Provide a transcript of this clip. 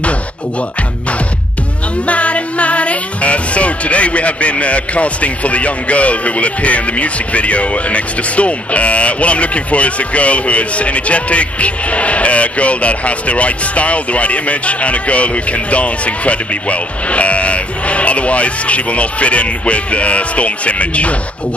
Know what I mean. So today we have been casting for the young girl who will appear in the music video next to Storm. What I'm looking for is a girl who is energetic, a girl that has the right style, the right image, and a girl who can dance incredibly well. Otherwise, she will not fit in with Storm's image.